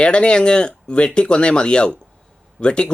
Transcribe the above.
വേടനെ അങ്ങ് വെട്ടിക്കൊന്നേ മതിയാവൂ. വെട്ടി.